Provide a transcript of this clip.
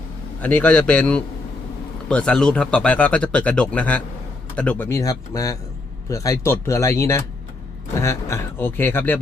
อันนี้ก็จะเป็น เปิดซันรูฟครับ ต่อไปก็จะเปิดกระดกนะฮะกระดกแบบนี้นะครับมาเผื่อใครตดเผื่ออะไรอย่างนี้นะ นะฮะอ่ะโอเคครับเรียบ